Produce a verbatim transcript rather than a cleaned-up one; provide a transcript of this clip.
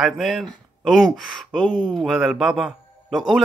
اثنين. اوه اوه هذا البابا. أوه.